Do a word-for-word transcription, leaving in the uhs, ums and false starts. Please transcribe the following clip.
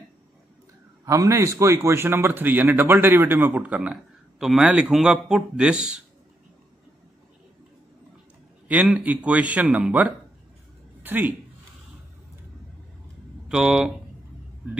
हमने इसको equation number three यानी डबल डेरिवेटिव में पुट करना है, तो मैं लिखूंगा put this in equation number three। तो।